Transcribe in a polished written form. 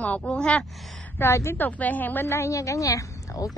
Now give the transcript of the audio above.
Một luôn ha. Rồi tiếp tục về hàng bên đây nha cả nhà. Ủa,